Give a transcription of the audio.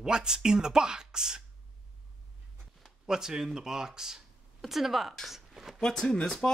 What's in the box? What's in the box? What's in the box? What's in this box?